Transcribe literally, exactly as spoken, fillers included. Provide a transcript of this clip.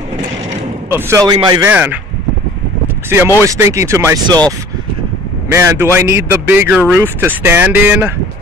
Of selling my van. See, I'm always thinking to myself, man, do I need the bigger roof to stand in?